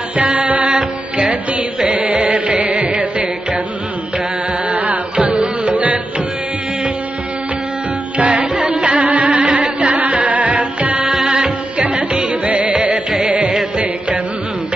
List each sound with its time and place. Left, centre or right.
0.1 s music: right
0.7 s music: right
2.0 s music: right
2.5 s music: right
4.6 s carnatic music: right
5.7 s music: right
8.2 s music: right
12.1 s music: right